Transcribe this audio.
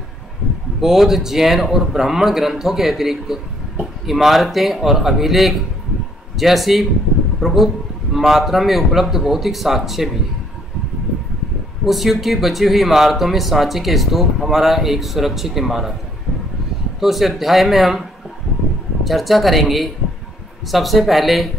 बौद्ध, जैन और ब्राह्मण ग्रंथों के अतिरिक्त इमारतें और अभिलेख जैसी प्रभुत्व मात्रा में उपलब्ध भौतिक साक्ष्य भी है। उस युग की बची हुई इमारतों में सांची के स्तूप हमारा एक सुरक्षित इमारत है। तो इस अध्याय में हम चर्चा करेंगे सबसे पहले।